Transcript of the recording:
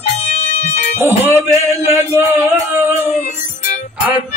হবে না গো।